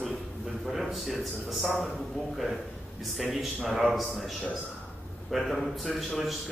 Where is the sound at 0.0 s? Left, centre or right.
Centre.